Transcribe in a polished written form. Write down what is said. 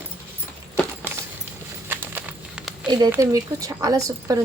ఇదైతే మీకు చాలా సూపర్.